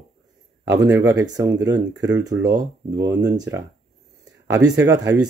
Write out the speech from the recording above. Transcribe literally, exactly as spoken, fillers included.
아브넬과 백성들은 그를 둘러 누웠는지라. 아비새가 다윗